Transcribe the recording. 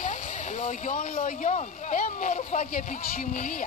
Λογιόν, λογιόν, έμορφα και πιτσιμλία.